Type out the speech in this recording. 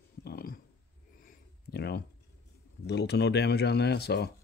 You know, little to no damage on that. So